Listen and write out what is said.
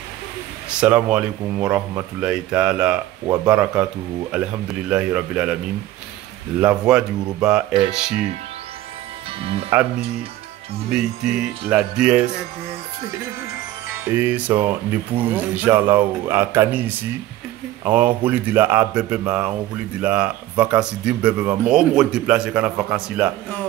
Salam alaikum wa rahmatullahi ta'ala wa barakatuhu. Alhamdulillahi rabbil alamin. La voix du Woroba est chez Ami Meïté, la déesse, et son épouse, Inch'Allah, à Kani ici. An holi di la a bɛɛ bɛɛ ma, an holi di la vacances den bɛɛ bɛɛ ma. Mɔgɔ o mɔgɔ déplacé ka na vacances la.